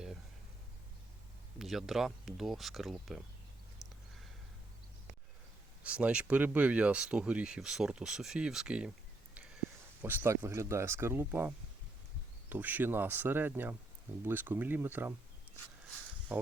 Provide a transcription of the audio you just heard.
Ядра до скорлупи. Значить, перебив я 100 горіхів сорту Софіївський. Ось так виглядає скорлупа. Товщина середня, близько міліметра. А